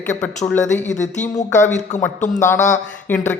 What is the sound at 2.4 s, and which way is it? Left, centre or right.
Speech, centre.